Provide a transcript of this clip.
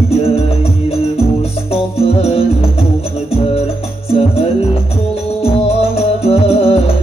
بجاه المصطفى المختار. سألت الله.